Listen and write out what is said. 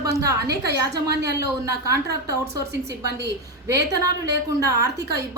సందర్భంగా అనేక యాజమాన్యాల్లో ఉన్న కాంట్రాక్ట్ అవుట్సోర్సింగ్ సిబ్బంది వేతనాలు లేకుండా ఆర్థిక.